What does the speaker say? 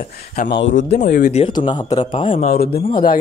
හැම අවුරුද්දෙම ඔය විදියට 3 4 5 හැම අවුරුද්දෙම හදාගෙන.